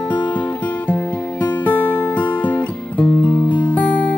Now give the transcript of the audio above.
(no speech)